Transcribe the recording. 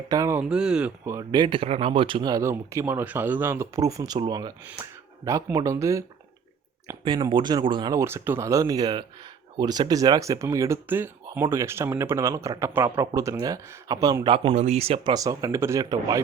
கரெக்டான வந்து டேட்டு கரெக்டாக ஞாபகம் வச்சுக்கோங்க. அது ஒரு முக்கியமான விஷயம். அதுதான் அந்த ப்ரூஃப்னு சொல்லுவாங்க. டாக்குமெண்ட் வந்து இப்போ நம்ம ஒரிஜினல் கொடுக்கறதுனால ஒரு செட்டு வந்து, அதாவது நீங்கள் ஒரு செட்டு ஜெராக்ஸ் எப்பவுமே எடுத்து அமௌண்ட்டுக்கு எக்ஸ்ட்ரா முன்ன பின்ன இருந்தாலும் கரெக்டாக ப்ராப்பராக கொடுத்துருங்க. அப்போ நம்ம டாக்குமெண்ட் வந்து ஈஸியாக ப்ராசஸ் ஆகும். கண்டிப்பாக ரிஜெக்ட் வாய்ப்பு.